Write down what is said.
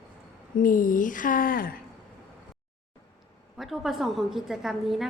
หมีค่ะ วัตถุประสงค์ของกิจกรรมนี้นะ